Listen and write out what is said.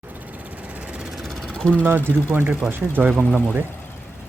Khulna zero পয়েন্টের পাশে জয় বাংলা মোড়ে।